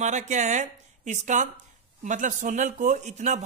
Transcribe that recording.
हमारा क्या है इसका मतलब सोनल को इतना।